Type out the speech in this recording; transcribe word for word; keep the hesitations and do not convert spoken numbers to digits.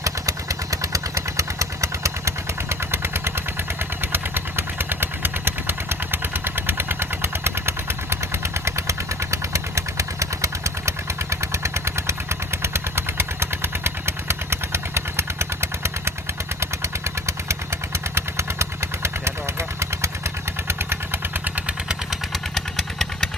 แดดออกแล้ว